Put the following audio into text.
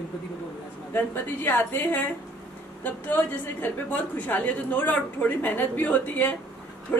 गणपति जी आते हैं तब तो जैसे घर पे बहुत खुशहाली है, तो नो डाउट थोड़ी मेहनत भी होती है। थोड़े।